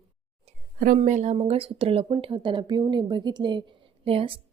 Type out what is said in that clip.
रम्याला मंगळसूत्र लपवून ठेवताना पिहूने बघितलेले.